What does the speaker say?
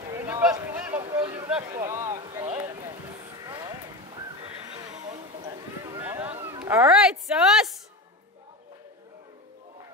And you best believe I'm throwing you the next one. All right, Sauce.